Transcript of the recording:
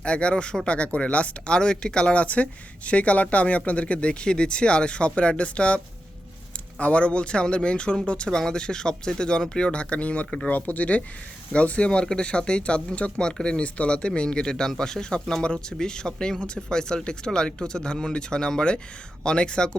1100 টাকা করে। লাস্ট আরও একটি কালার আছে, সেই কালারটা আমি আপনাদেরকে দেখিয়ে দিচ্ছি। আর শপের অ্যাড্রেসটা আবারও বলছে, আমাদের মেইন শোরুমটা হচ্ছে বাংলাদেশের সবচাইতে জনপ্রিয় ঢাকা নিউ মার্কেটের অপোজিটে গাউসিয়া মার্কেটের সাথেই চাঁদনি চক মার্কেটের নিচতলাতে মেইন গেটের ডান পাশে। শপ নাম্বার হচ্ছে 20, শপ নেম হচ্ছে ফয়সাল টেক্সটাইল। আরেকটু হচ্ছে ধানমন্ডি 6 নাম্বারে অনেক সাকু।